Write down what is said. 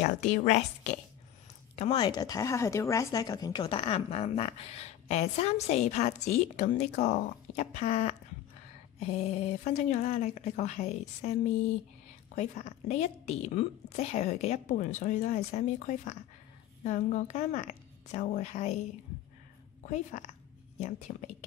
有啲 rest 嘅。咁我哋就睇下佢啲 rest 咧，究竟做得啱唔啱啦？三四拍子，咁呢個一拍，分清咗啦。呢個係 semi quaver，呢一點即係佢嘅一半，所以都係 semi quaver。兩個加埋就會係 quaver，有條尾嘅。